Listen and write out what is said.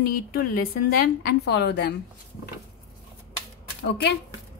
Need to listen them and follow them. Okay?